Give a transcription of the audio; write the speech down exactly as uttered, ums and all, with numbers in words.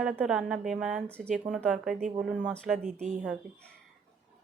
তো রান্না বেমানান, সে যে কোনো তরকারি দিয়ে বলুন মশলা দিতেই হবে।